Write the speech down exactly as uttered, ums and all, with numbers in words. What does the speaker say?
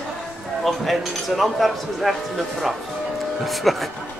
Of in zijn Antwerps gezegd, een frak. Een frak.